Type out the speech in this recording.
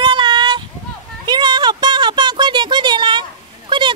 来，Hira 好棒好棒，快点快点来，快点。